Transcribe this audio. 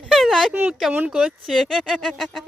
রাই মুখ কেমন করছে।